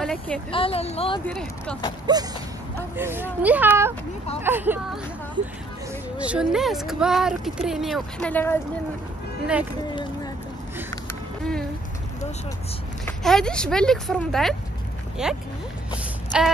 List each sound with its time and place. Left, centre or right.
0.0 s a woman's voice: centre
0.5 s a woman's voice: centre
1.2 s speech: centre
2.1 s speech: centre
13.0 s speech: centre